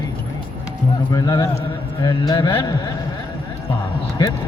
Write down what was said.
To number 11. 11. Basket.